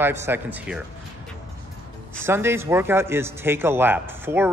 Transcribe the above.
5 seconds here. Sunday's workout is take a lap, 4